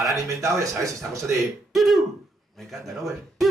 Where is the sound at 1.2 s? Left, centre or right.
Centre.